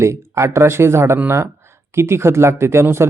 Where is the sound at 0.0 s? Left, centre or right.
Right.